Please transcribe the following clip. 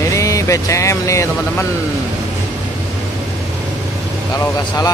Ini BCM nih teman-teman. Kalau nggak salah.